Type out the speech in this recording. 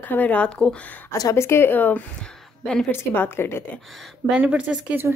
रखा हुआ है रात को। अच्छा, अब इसके बेनिफिट्स की बात कर लेते हैं। बेनिफिट्स इसके जो।